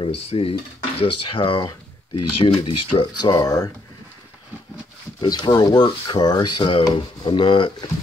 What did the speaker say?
We're going to see just how these Unity struts are. It's for a work car, so I'm not